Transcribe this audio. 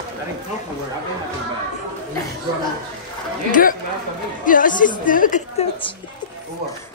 I didn't come from work. I've been at this bag. Girl, yeah, she still got that. What?